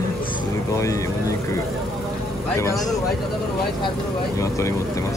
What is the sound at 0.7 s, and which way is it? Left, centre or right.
Speech, centre.